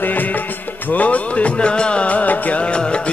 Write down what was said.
होत न आज्ञा।